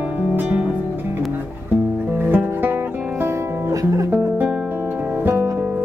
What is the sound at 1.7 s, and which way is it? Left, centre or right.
Music, right.